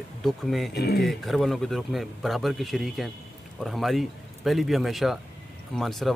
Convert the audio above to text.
दुख में, इनके घर वालों के दुख में बराबर के शरीक हैं और हमारी पहली भी हमेशा मानसरा।